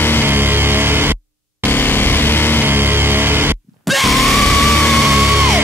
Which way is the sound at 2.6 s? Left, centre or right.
Right.